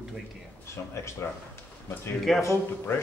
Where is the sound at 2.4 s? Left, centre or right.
Left.